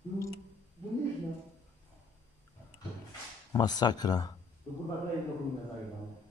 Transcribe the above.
Masakra. To kurwa klej do komina zajebany.